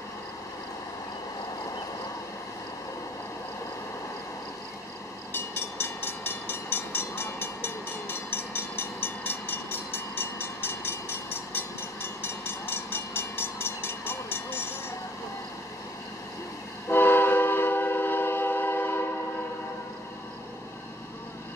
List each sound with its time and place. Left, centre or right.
5.3 s train: left
16.9 s train: left